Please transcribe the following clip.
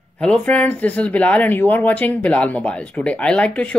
Hello friends, this is Bilal and you are watching Bilal Mobiles. Today I like to show